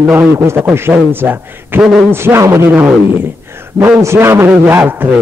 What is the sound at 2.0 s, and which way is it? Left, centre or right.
Speech, right.